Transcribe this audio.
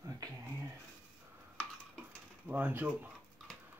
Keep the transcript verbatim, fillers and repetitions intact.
Back in here. Lines up.